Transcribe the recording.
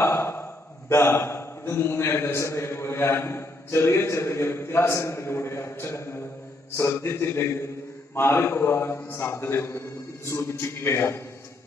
ഡ ഇത് മൂന്ന് ഏകദേശം ഒരേപോലെയാണ്. ചെറിയ ചെറിയ വ്യത്യാസങ്ങളിലൂടെ അക്ഷരങ്ങൾ ശ്രദ്ധിച്ചില്ലെങ്കിൽ മാറിപ്പോകാൻ സാധ്യതയുണ്ടെന്ന് ഇത് സൂചിപ്പിക്കുകയാണ്.